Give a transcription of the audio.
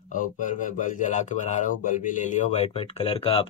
और ऊपर मैं बल्ब जला के बना रहा हूँ, बल्ब भी ले लिया हूँ white white colour का। आप।